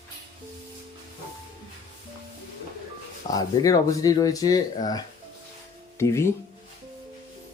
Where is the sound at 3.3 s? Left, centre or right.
Centre.